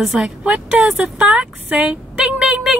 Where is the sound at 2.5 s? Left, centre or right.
Centre.